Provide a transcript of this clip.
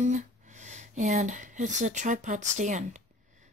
And it's a tripod stand.